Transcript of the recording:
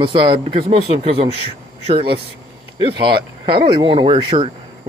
The side, mostly because I'm shirtless. It's hot. I don't even want to wear a shirt.